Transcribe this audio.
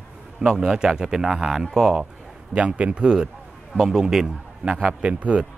นอกเหนือจากจะเป็นอาหารก็ยังเป็นพืชบำรุงดินนะครับเป็นพืช